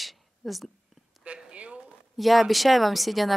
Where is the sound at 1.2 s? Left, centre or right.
Right.